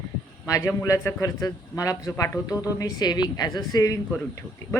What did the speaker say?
माझ्या मुलाचा खर्च मला जो पाठवतो तो मी saving, as a saving करून ठेवते.